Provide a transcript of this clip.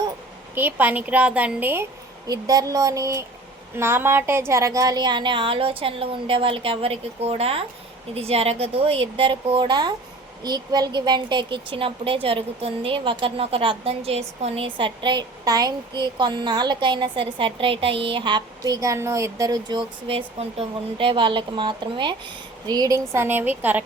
పనికిరాదండి. ఇద్దరిలోని నా మాటే జరగాలి అనే ఆలోచనలు ఉండే వాళ్ళకి ఎవరికి కూడా ఇది జరగదు. ఇద్దరు కూడా equal give and take ఇచ్చినప్పుడే జరుగుతుంది. ఒకరినొకరు అర్థం చేసుకొని సెట్రైట్ టైంకి కొన్నాళ్ళకైనా సరే సెటరైట్ అయ్యి హ్యాపీగాను ఇద్దరు జోక్స్ వేసుకుంటూ ఉంటే వాళ్ళకి మాత్రమే రీడింగ్స్ అనేవి కరెక్ట్.